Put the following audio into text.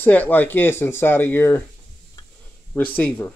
Set like this inside of your receiver.